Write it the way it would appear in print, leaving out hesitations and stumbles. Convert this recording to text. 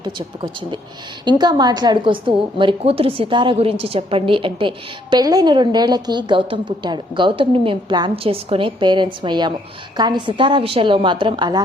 చెప్పుకొచ్చింది. ఇంకా మాట్లాడుకొస్తూ మరి కూతురు సితార గురించి చెప్పండి అంటే, పెళ్ళైన 2 ఏళ్లకి గౌతమ్ పుట్టాడు. గౌతమ్ని మేము ప్లాన్ చేసుకునే పేరెంట్స్ అయ్యాము. కానీ సితారా విషయంలో మాత్రం అలా